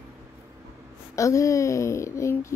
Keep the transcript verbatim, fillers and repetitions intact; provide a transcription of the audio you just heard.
Okay, thank you.